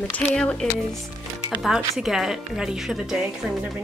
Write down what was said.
Mateo is about to get ready for the day because I'm gonna bring